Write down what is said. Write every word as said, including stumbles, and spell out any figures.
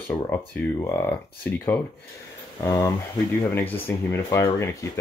So we're up to uh, city code. Um, we do have an existing humidifier. We're gonna keep that.